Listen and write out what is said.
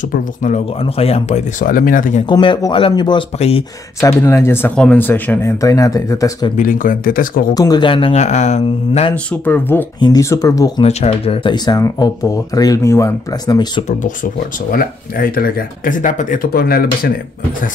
SuperVOOC na logo. Ano kaya ang pwede? So alamin natin yan. Kung alam nyo, boss, paki-sabi na lang dyan sa comment section and try natin. Itetest ko, bilhin ko yan. Itetest ko kung gagana nga ang non-SuperVOOC, hindi SuperVOOC na charger sa isang Oppo, Realme, OnePlus na may SuperVOOC support. So wala. Ay talaga. Kasi dapat ito po ang lalabas yan eh. Sa